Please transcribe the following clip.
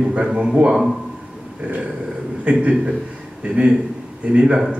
Bukan membuang. Inilah.